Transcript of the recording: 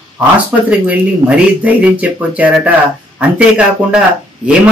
ఆసుపత్రికి వెళ్లి మరీ ధైర్యం చెప్పొచ్చారట. అంతేకాకుండా.